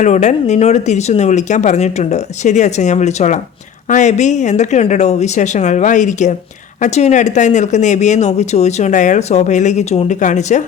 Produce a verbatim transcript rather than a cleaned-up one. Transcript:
ഉടൻ നിന്നോട് തിരിച്ചൊന്ന് വിളിക്കാൻ പറഞ്ഞിട്ടുണ്ട്. ശരി അച്ഛൻ, ഞാൻ വിളിച്ചോളാം. ആ എബി, എന്തൊക്കെയുണ്ടടോ വിശേഷങ്ങൾ? വാ ഇരിക്ക്. അച്ചുവിനടുത്തായി നിൽക്കുന്ന എബിയെ നോക്കി ചോദിച്ചുകൊണ്ട് അയാൾ സോഫയിലേക്ക് ചൂണ്ടിക്കാണിച്ച്.